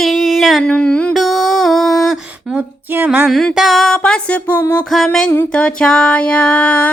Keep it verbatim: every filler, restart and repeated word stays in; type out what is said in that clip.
నుండు ముత్యమంతా పసుపు ముఖమెంతో ఛాయ.